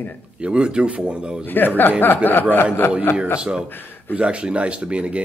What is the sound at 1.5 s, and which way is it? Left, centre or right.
Speech, left.